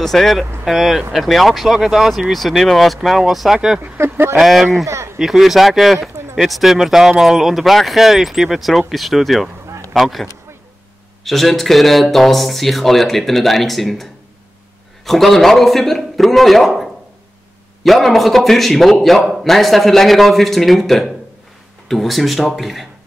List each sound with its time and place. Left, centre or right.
0.0 s speech: centre
0.7 s speech: centre
3.8 s speech: right
4.4 s speech: centre
4.8 s a sound: right
5.2 s speech: centre
11.2 s speech: centre
15.0 s speech: centre